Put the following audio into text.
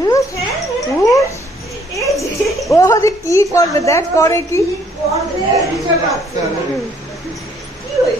ও যে কি করবে দেখ, করে কি।